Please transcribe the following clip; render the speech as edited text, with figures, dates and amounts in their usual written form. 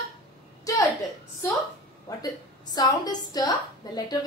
Turtle. So what sound is T? The letter